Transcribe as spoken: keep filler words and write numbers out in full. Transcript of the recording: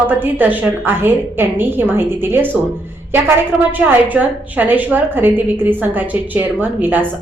सभापती दर्शन आहेर यांनी ही माहिती दिली असून या कार्यक्रमाचे आयोजन शनेश्वर खरेदी विक्री संघाचे चेअरमन विलास.